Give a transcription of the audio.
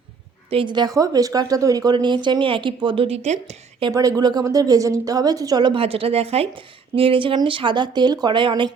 তো এই যে দেখো, বেশ কয়েকটা তৈরি করে নিয়েছি আমি একই পদ্ধতিতে। এরপর এগুলোকে আমাদের ভেজে নিতে হবে। তো চলো ভাজাটা দেখাই। নিয়ে নিয়েছি এখানে সাদা তেল, কড়াই অনেক।